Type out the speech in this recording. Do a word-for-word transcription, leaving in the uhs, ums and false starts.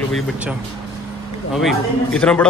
भाई बच्चा, हाँ भाई इतना बड़ा।